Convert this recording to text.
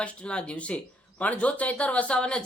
ઓગસ્ટના દિવસે પણ જો ચૈતર વસાવાને.